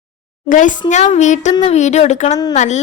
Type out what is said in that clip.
guys, ഞാൻ വീട്ടിൽ നിന്ന് വീഡിയോ എടുക്കണം എന്ന് നല്ല